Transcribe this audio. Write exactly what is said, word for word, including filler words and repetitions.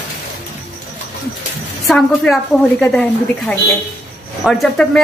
शाम को फिर आपको होलिका दहन भी दिखाएंगे। और जब तक मैं।